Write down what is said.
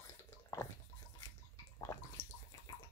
(no speech)